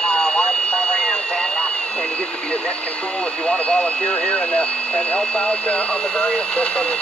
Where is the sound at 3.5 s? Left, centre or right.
Centre.